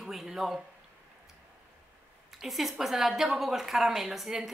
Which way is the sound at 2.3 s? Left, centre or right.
Centre.